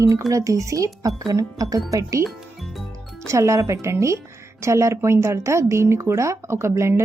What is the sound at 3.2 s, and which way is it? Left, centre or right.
A woman's voice, right.